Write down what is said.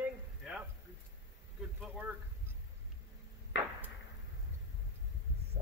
Yep. Good footwork.